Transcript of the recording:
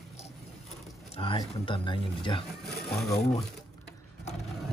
Đấy, phân tần này nhìn thấy chưa, quá gấu luôn.